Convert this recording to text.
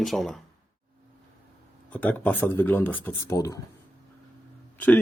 A tak Passat wygląda spod spodu. Czyli